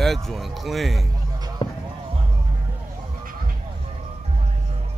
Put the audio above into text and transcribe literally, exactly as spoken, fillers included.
That joint clean.